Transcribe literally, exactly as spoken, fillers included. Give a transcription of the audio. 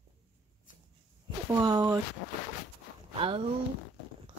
Wow. Oh.